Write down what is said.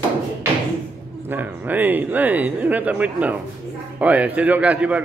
Não, não inventa muito não. Olha, você jogar devagar.